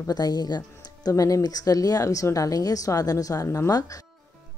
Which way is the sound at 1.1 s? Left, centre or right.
Left.